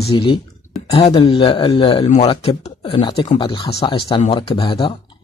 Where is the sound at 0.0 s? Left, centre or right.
Left.